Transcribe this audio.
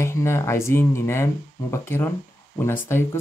إحنا عايزين ننام مبكرا ونستيقظ.